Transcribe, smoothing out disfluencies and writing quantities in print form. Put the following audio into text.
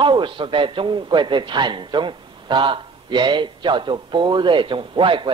后世的中国的禅宗啊，也叫做般若宗，外国。